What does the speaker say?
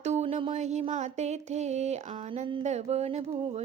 तून महिमा तेथे आनंदवन भुवनी.